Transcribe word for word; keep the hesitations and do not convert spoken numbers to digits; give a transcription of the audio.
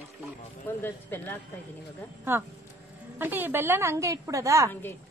ಒಂದು ಹಚ್ಚು ಬೆಲ್ಲ ಹಾಕ್ತಾ ಇದ್ದೀನಿ ಇವಾಗ. ಹಾ, అంటే ಈ ಬೆಲ್ಲನ ಹಂಗೆ ಇಟ್ಬಿಡೋದಾ? ಹಂಗೆ.